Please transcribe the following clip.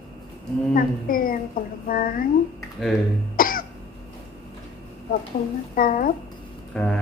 อืม น้ำเตือนผลไม้ เออ ขอบคุณนะครับ ครับ